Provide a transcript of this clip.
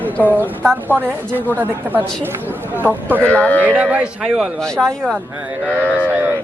তো তারপরে যে গোটা দেখতে পাচ্ছি টকটকে লাল, এটা ভাই সাইওয়াল ভাই। শাহিওয়াল। হ্যাঁ, এটা সাইওয়াল।